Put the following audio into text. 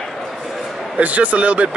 It's just a little bit